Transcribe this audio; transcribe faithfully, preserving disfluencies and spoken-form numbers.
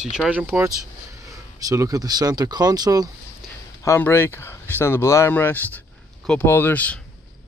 C charging ports. So look at the center console, handbrake, extendable armrest, cup holders.